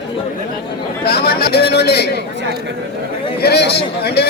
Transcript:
Ramanna Devanahalli, Girish.